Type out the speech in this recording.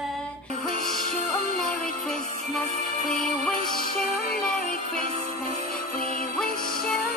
We wish you a Merry Christmas. We wish you a Merry Christmas. We wish you.